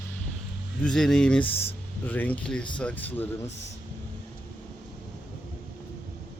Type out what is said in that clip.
Düzeneğimiz, renkli saksılarımız.